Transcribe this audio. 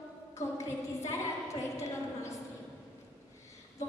Concretizarea proiectelor noastre. Vom